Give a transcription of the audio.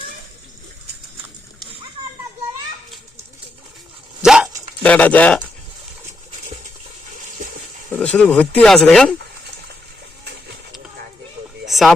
যা বেটা যা, ও তো শুধু ঘুরতেই আসে দেখেন।